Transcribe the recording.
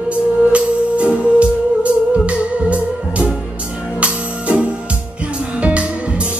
Come on.